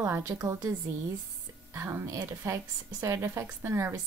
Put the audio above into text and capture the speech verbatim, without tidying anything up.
Neurological disease. Um, it affects so it affects the nervous